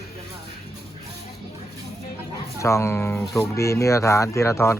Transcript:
ช่องถูกดีมีสถานธีรทร